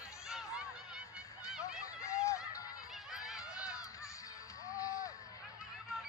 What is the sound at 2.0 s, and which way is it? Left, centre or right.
Run, left.